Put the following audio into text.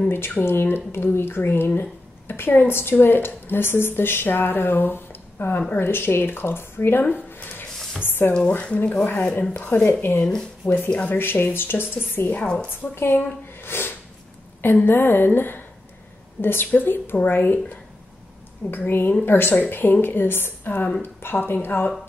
In between bluey green appearance to it. This is the shadow or the shade called Freedom. So I'm gonna go ahead and put it in with the other shades just to see how it's looking. And then this really bright green, or sorry, pink is popping out.